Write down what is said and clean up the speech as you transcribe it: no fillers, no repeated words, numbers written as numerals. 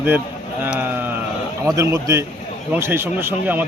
আমাদের মধ্যে এবং সেই সঙ্গে সঙ্গে আমাদের।